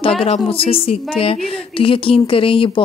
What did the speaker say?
अगर आप मुझसे सीखते हैं तो यकीन करें ये।